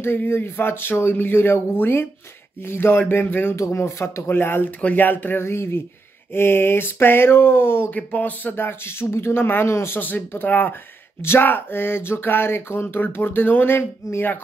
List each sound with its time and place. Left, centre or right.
0.0 s speech: left
3.5 s speech: left
5.4 s speech: left
7.9 s speech: left
9.9 s speech: left